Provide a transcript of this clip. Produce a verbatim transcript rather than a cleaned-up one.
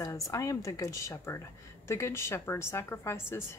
Says, I am the good shepherd. The good shepherd sacrifices